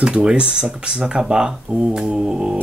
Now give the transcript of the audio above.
2, só que eu preciso acabar o.